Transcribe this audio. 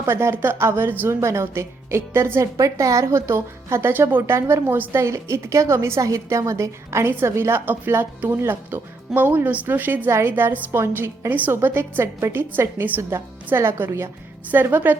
पदार्थ आवर्जून बनवते. एकतर झटपट तयार होतो, हाताच्या बोटांवर मोजता येईल इतक्या कमी साहित्यामध्ये आणि चवीला अफलातून लागतो. मऊ लुसलुशीत, जाळीदार, स्पॉन्जी आणि सोबत एक चटपटीत चटणीसुद्धा. चला करूया. सर्वप्रथम.